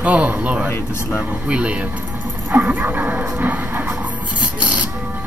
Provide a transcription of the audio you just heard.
Oh, Lord, I hate this level. We lived.